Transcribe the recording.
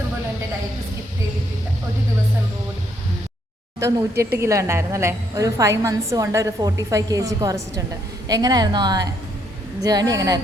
പോലും എന്റെ diet skip ചെയ്തിട്ടില്ല, ഒരു ദിവസം പോലും. മൊത്തം 108 കിലോ ഉണ്ടായിരുന്നു അല്ലേ? ഒരു 5 മന്ത്സ് കൊണ്ട് ഒരു 45 kg കുറച്ചിട്ടുണ്ട്. എങ്ങനെയായിരുന്നു ആ ജേർണി? എങ്ങനെയായിരുന്നു?